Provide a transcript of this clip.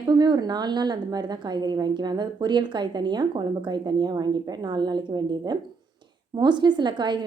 எப்போவுமே ஒரு 4 நாள் அந்த மாதிரி தான் காய்கறி வாங்கிக்குவேன். அதாவது பொரியல் காய் தனியாக, குழம்பு காய் தனியாக வாங்கிப்பேன் 4 நாளைக்கு வேண்டியது. மோஸ்ட்லி சில காய்கறி.